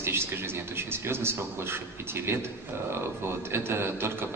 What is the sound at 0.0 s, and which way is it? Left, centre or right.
A man's voice, right.